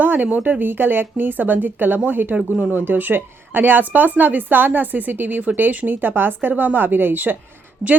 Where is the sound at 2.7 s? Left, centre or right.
Right.